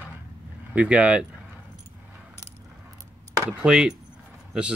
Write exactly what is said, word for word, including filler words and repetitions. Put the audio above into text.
We've got the plate. This is